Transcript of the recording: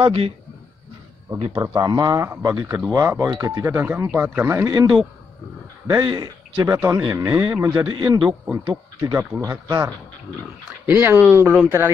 Bagi pertama, bagi kedua, bagi ketiga, dan keempat. Karena ini induk. Dari Cibeton ini menjadi induk untuk 30 hektar. Ini yang belum terrealisasi.